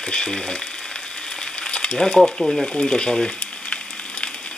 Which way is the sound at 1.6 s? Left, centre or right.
Left.